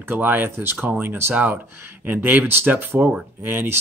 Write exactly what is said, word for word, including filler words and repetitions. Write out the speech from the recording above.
Goliath is calling us out. And David stepped forward, and he